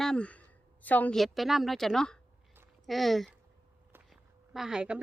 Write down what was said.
นำ ส่องเห็ดไปนำเนาะจ้ะเนาะ เออ มาให้กำ